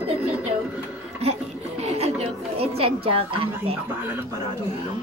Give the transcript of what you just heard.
It's a joke. It's a joke. It's a joke, ate. Abala ng baradong ilong.